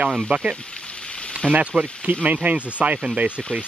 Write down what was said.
Gallon bucket, and that's what maintains the siphon basically.